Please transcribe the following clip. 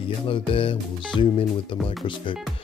Yellow there, we'll zoom in with the microscope.